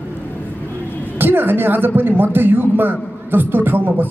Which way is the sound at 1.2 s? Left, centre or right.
Right.